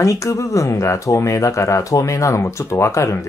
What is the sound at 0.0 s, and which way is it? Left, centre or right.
Speech, left.